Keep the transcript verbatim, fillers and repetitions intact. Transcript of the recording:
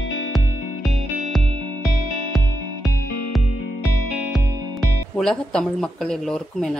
உலகத் தமிழ் மக்கள் எல்லோருக்கும் என்.